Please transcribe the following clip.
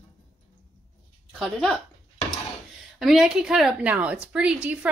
Cut it up. I mean, I can cut it up now. It's pretty